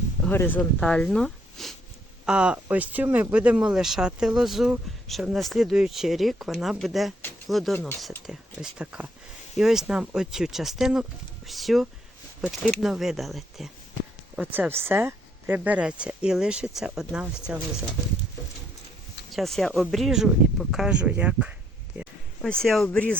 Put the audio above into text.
Горизонтально. А ось цю ми будемо лишати лозу, щоб на слідуючий рік вона буде плодоносити. Ось така. І ось нам оцю частину всю потрібно видалити. Оце все прибереться і лишиться одна ось ця лоза. Зараз я обріжу і покажу, як. Ось я обрізала.